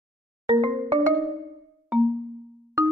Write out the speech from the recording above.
(no speech)